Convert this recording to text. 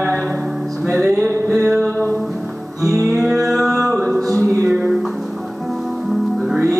May they fill you with cheer. But